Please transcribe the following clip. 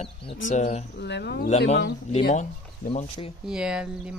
It's a lemon tree? Yeah, lemon.